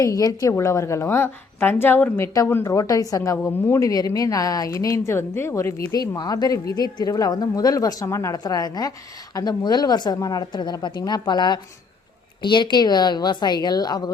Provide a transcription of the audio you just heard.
இயற்கை உழவர்களும் Thanjavur midtown rotary சங்கம் அவங்க 3 பேருமே இணைந்து வந்து ஒரு மாபெரும் விதை திருவிழா வந்து முதல் வருஷமாக நடத்துகிறாங்க. அந்த முதல் வருஷமாக நடத்துறதுல பார்த்திங்கன்னா பல இயற்கை விவசாயிகள் அவங்க.